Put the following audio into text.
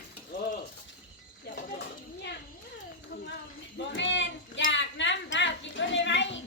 เออ บ่แม่นอยากน้ำข้าวกินบ่ได้ไร.